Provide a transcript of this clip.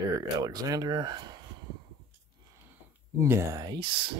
Eric Alexander. Nice.